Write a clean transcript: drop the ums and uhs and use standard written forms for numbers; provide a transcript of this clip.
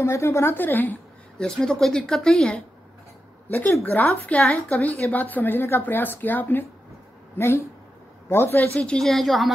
Math में बनाते रहे हैं, इसमें तो कोई दिक्कत नहीं है। लेकिन ग्राफ क्या है, कभी ये बात समझने का प्रयास किया आपने? नहीं। बहुत सी ऐसी चीज़ें हैं जो हमारे।